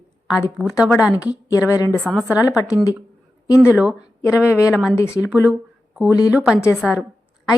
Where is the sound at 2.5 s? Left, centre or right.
Left.